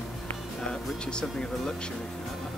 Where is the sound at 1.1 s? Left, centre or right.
Left.